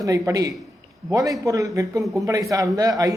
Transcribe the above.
ஆலோசனைப்படி போதைப்பொருள் விற்கும் கும்பலை சார்ந்த